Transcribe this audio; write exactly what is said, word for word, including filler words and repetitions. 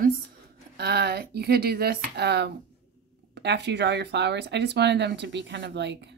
Uh, you could do this um, after you draw your flowers. I just wanted them to be kind of like